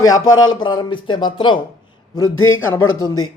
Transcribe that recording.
వ్యాపారాలు ప్రారంభిస్తే మాత్రం వృద్ధి కనబడుతుంది.